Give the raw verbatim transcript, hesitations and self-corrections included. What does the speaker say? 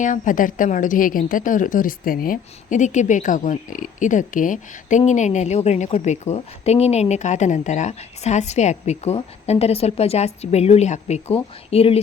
ಪದಾರ್ಥ ಮಾಡೋದು ಹೇಗೆ ಅಂತ ತೋರ್ ತೋರಿಸ್ತೇನೆ. ಇದಕ್ಕೆ ಬೇಕಾಗುವ ಇದಕ್ಕೆ ತೆಂಗಿನ ಎಣ್ಣೆಯಲ್ಲಿ ಒಗ್ಗರಣೆ ಕೊಡಬೇಕು. ತೆಂಗಿನ ಎಣ್ಣೆ ಕಾದ ನಂತರ ಸಾಸಿವೆ ಹಾಕಬೇಕು. ನಂತರ ಸ್ವಲ್ಪ ಜಾಸ್ತಿ ಬೆಳ್ಳುಳ್ಳಿ ಹಾಕಬೇಕು, ಈರುಳ್ಳಿ.